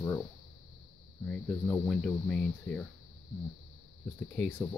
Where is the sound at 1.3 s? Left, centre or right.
Centre.